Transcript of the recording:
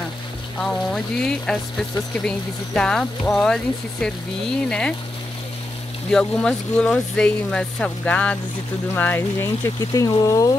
Onde as pessoas que vêm visitar podem se servir, né? De algumas guloseimas, salgados e tudo mais. Gente, aqui tem